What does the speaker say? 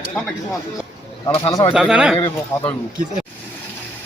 চাচা না?